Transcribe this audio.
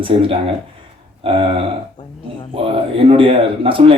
சேர்ந்துட்டாங்க. என்னுடைய நான் சொன்ன.